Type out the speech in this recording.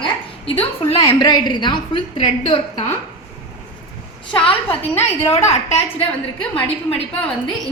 இதுவும் ஃபுல்லாக எம்ப்ராய்டரி தான், full thread work தான். ஷால் பார்த்தீங்கன்னா இதோட அட்டாச்சாக வந்திருக்கு. மடிப்பு மடிப்பாக வந்து.